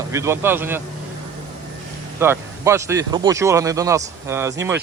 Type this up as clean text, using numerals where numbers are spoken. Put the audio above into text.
Відвантаження. Так, бачите, робочі органи до нас з Німеччини.